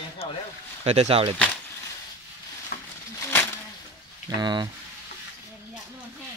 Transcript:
ໄປແຕ່ເຊົ້າເລີຍຕິ? ອໍ.